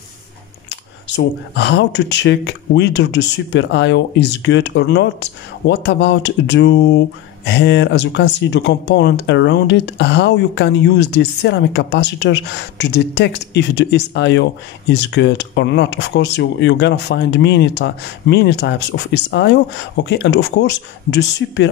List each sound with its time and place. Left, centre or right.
0.7 s speech: left